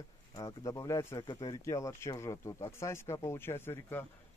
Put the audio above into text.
Добавляется к этой реке Ала-Арча уже тут Аксайская, получается, река.